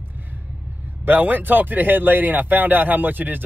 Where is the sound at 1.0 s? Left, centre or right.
Right.